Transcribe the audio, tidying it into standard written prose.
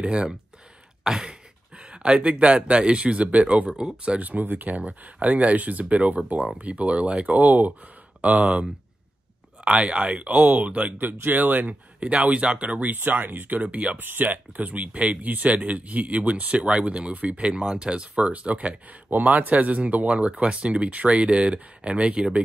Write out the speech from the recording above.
Him. I think that that issue's a bit over. Oops, I just moved the camera. I think that issue's a bit overblown. People are like, oh, like the Jalen, now he's not going to re-sign. He's going to be upset because we paid. He said it wouldn't sit right with him if we paid Montez first. Okay, well, Montez isn't the one requesting to be traded and making a big